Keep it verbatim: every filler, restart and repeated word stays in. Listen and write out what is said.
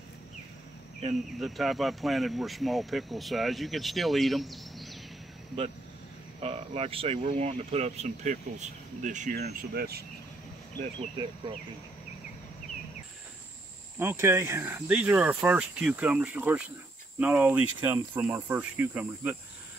And the type I planted were small pickle size. You could still eat them, but uh, like I say, we're wanting to put up some pickles this year, and so that's that's what that crop is. Okay, these are our first cucumbers. Of course, not all these come from our first cucumbers, but